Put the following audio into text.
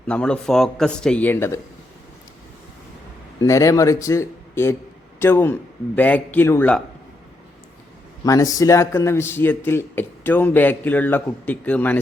നമ്മൾ ഫോക്കസ് ചെയ്യേണ്ടത്. നേരെ മറിച്ച് ഏറ്റവും ബാക്കിലുള്ള, മനസ്സിലാക്കുന്ന വിഷയത്തിൽ ഏറ്റവും ബാക്കിലുള്ള കുട്ടിക്ക്.